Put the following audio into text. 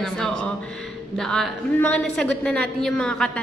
Oo. Mga nasagot na natin yung mga katanungan.